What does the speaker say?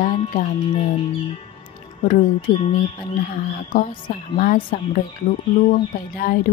ด้านการเงิน หรือถึงมีปัญหาก็สามารถสำเร็จลุล่วงไปได้